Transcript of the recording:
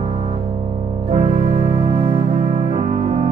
(no speech)